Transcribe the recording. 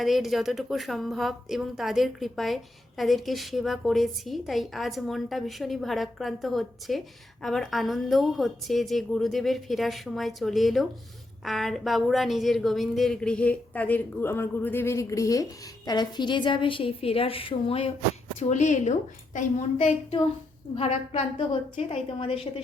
তাদের যতটুকু সম্ভব এবং তাদের কৃপায় তাদেরকে সেবা করেছি। তাই আজ মনটা ভীষণই ভারাক্রান্ত হচ্ছে, আবার আনন্দও হচ্ছে যে গুরুদেবের ফেরার সময় চলে এলো। আর বাবুরা নিজের গোবিন্দের গৃহে, তাদের আমার গুরুদেবের গৃহে তারা ফিরে যাবে, সেই ফেরার সময়ও চলে এলো। তাই মনটা একটু ভারাক্রান্ত হচ্ছে, তাই তোমাদের সাথে।